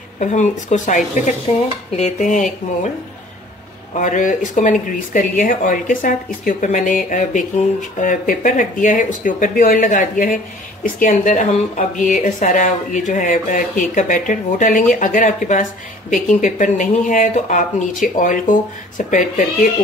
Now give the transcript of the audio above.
अब हम इसको साइड पे करते हैं, लेते हैं एक मोल्ड और इसको मैंने ग्रीस कर लिया है ऑयल के साथ। इसके ऊपर मैंने बेकिंग पेपर रख दिया है, उसके ऊपर भी ऑयल लगा दिया है। इसके अंदर हम अब ये सारा ये जो है केक का बैटर वो डालेंगे। अगर आपके पास बेकिंग पेपर नहीं है तो आप नीचे ऑयल को स्प्रेड करके।